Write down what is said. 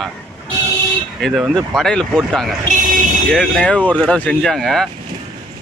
இதை வந்து படையில் போட்டாங்க. ஏற்கனவே ஒரு தடவை செஞ்சாங்க.